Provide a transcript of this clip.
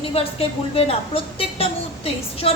ইউনিভার্সকে ভুলবে না। প্রত্যেকটা মুহূর্তে ঈশ্বর।